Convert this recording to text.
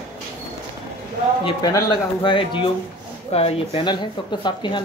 ये पैनल लगा हुआ है, जियो का ये पैनल है डॉक्टर साहब के यहाँ।